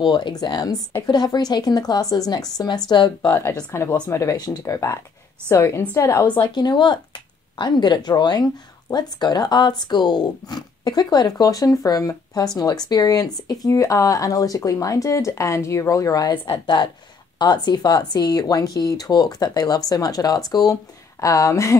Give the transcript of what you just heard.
4 exams. I could have retaken the classes next semester, but I just kind of lost motivation to go back. So instead I was like, you know what? I'm good at drawing. Let's go to art school. A quick word of caution from personal experience. If you are analytically minded and you roll your eyes at that artsy fartsy wanky talk that they love so much at art school,